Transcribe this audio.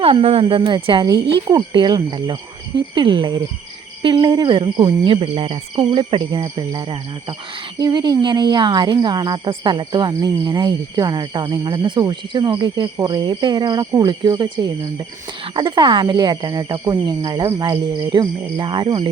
വന്നത് എന്തെന്ന് വെച്ചാൽ ഈ കുട്ടികളുണ്ടല്ലോ, ഈ പിള്ളേർ വെറും കുഞ്ഞു പിള്ളേരാണ്, സ്കൂളിൽ പഠിക്കുന്ന പിള്ളേരാണ് കേട്ടോ. ഇവരിങ്ങനെ ഈ ആരും കാണാത്ത സ്ഥലത്ത് വന്ന് ഇങ്ങനെ ഇരിക്കുവാണ് കേട്ടോ. നിങ്ങളൊന്ന് സൂക്ഷിച്ച് നോക്കിക്കേ, കുറേ പേരവിടെ കുളിക്കുകയൊക്കെ ചെയ്യുന്നുണ്ട്. അത് ഫാമിലി ആയിട്ടാണ് കേട്ടോ, കുഞ്ഞുങ്ങളും വലിയവരും എല്ലാവരും ഉണ്ട്.